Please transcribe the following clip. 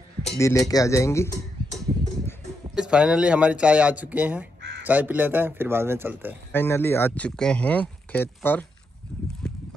दी लेके आ जाएंगी। फाइनली हमारी चाय आ चुकी है, चाय पी लेते हैं फिर बाद में चलते हैं। फाइनली आ चुके हैं खेत पर।